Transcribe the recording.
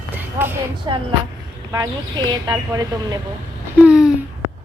হবে ইনশাল্লাহ, বানিয়ে খেয়ে তারপরে দম নেব। হুম।